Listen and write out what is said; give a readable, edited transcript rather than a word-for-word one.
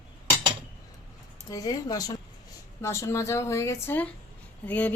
এই যে বাসন বাসন মাজাও হয়ে গেছে। এদিকে।